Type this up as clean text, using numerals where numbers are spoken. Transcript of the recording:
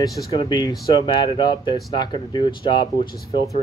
It's just going to be so matted up that it's not going to do its job, which is filtering.